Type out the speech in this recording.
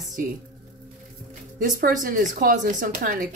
This person is causing some kind of